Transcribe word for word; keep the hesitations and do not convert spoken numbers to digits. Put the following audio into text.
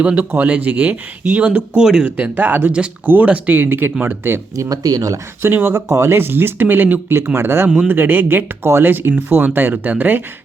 ಒಂದು ಕಾಲೇಜಿಗೆ ಈ ಒಂದು ಕೋಡ್ ಇರುತ್ತೆ ಅಂತ. ಅದು ಜಸ್ಟ್ ಕೋಡ್ ಅಷ್ಟೇ ಇಂಡಿಕೇಟ್ ಮಾಡುತ್ತೆ, ಮತ್ತೆ ಏನೂ ಅಲ್ಲ. ಸೊ ನೀವು ಇವಾಗ ಕಾಲೇಜ್ ಲಿಸ್ಟ್ ಮೇಲೆ ನೀವು ಕ್ಲಿಕ್ ಮಾಡಿದಾಗ ಮುಂದ್ಗಡೆ get college info ಅಂತ ಇರುತ್ತೆ. ಅಂದರೆ.